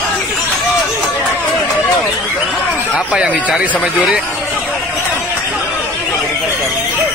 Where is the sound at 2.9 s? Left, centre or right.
Centre.